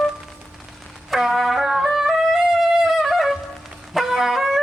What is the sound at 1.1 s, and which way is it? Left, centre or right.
Wind instrument, centre.